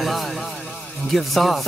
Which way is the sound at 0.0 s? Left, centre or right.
Centre.